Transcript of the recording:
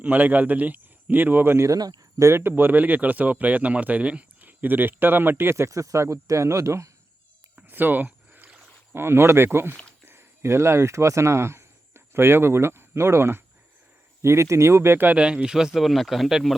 ಮಳೆಗಾಲದಲ್ಲಿ ನೀರು ಹೋಗೋ ನೀರನ್ನು ಡೈರೆಕ್ಟ್ ಬೋರ್ವೆಲ್ಗೆ ಕಳಿಸೋ ಪ್ರಯತ್ನ ಮಾಡ್ತಾಯಿದ್ವಿ. ಇದು ಎಷ್ಟರ ಮಟ್ಟಿಗೆ ಸಕ್ಸಸ್ ಆಗುತ್ತೆ ಅನ್ನೋದು ನೋಡಬೇಕು. ಇದೆಲ್ಲ ವಿಶ್ವಾಸನ ಪ್ರಯೋಗಗಳು, ನೋಡೋಣ. ಈ ರೀತಿ ನೀವು ಬೇಕಾದರೆ ವಿಶ್ವಾಸದವ್ರನ್ನ ಕಾಂಟ್ಯಾಕ್ಟ್.